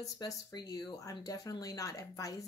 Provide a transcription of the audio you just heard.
What's best for you. I'm definitely not advising.